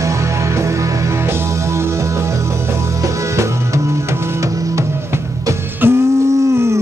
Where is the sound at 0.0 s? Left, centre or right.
Right.